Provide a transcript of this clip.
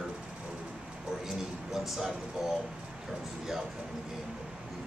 Or any one side of the ball in terms of the outcome of the game. But we